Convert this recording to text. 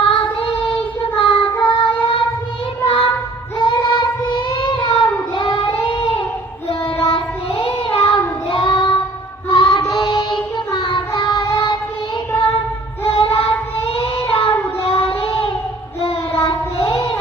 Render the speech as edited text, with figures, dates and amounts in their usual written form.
देश माझा याची बान जरासे राहू द्या रे, जरासे राहू द्या. हा देश माझा याची बान जरासे राहू द्या रे, जरासे.